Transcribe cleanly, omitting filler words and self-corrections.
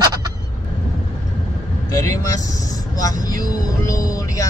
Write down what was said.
Dari Mas Wahyu Lulianto.